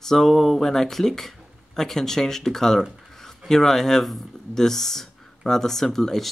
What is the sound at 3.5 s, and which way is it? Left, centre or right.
Speech, centre.